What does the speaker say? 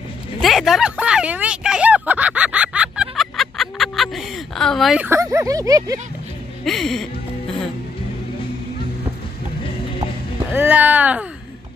Di, daro nga, hiwi kayo. Oh my God. La.